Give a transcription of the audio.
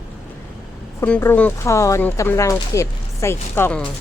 คุณรุงพรกำลังเก็บใส่กล่อง